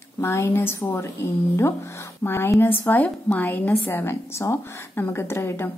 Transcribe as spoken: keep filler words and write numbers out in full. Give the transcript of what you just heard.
Minus four into minus five minus seven. So നമുക്ക് എത്ര കിട്ടും?